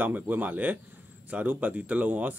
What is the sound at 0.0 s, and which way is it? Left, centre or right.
Speech, right.